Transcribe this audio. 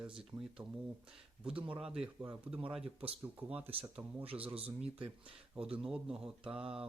З дітьми. Тому будемо раді поспілкуватися та, може, зрозуміти один одного та.